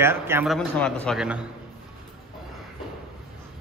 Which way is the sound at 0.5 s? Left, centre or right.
Centre.